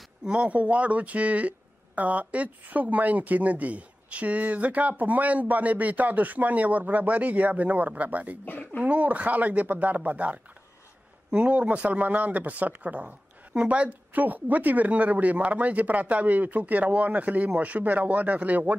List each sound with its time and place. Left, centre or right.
0.3 s speech: right
8.5 s speech: left
8.8 s speech: right